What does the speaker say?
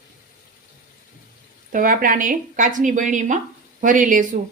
તો હવે આપણે આને કાચની બરણીમાં ભરી લેશું.